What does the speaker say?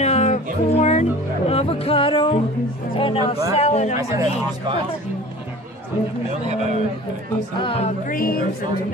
Corn, avocado, and a salad underneath. Greens and